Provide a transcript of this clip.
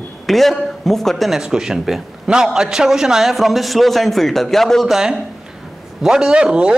Clear? Move करते हैं next question पे। नाउ अच्छा क्वेश्चन आया है from the slow sand filter. क्या बोलता है? What is the role